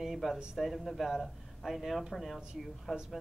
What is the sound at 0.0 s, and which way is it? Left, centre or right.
Speech, centre.